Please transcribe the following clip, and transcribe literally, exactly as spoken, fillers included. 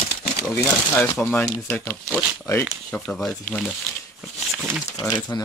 Das Originalteil von meinen ist ja kaputt. Ich hoffe, da weiß ich meine. Jetzt gucken, da jetzt meine.